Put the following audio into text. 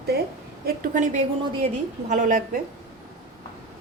একটুখানি বেগুনও দিয়ে দিই, ভালো লাগবে।